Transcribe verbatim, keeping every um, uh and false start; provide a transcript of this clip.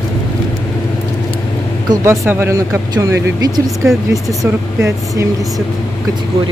Колбаса варено-копченая любительская двести сорок пять семьдесят, категория.